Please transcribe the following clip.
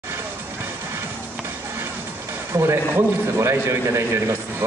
ここで本日ご来場いただいております。